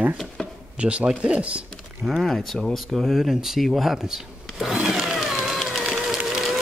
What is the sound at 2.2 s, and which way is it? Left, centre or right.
Speech, centre.